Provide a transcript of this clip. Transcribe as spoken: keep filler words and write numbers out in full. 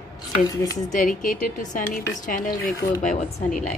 Since this is dedicated to Sunny, this channel will go by what Sunny likes.